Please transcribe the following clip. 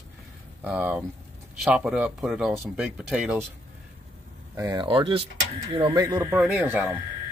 Chop it up, put it on some baked potatoes, or just, you know, make little burnt ends out of them.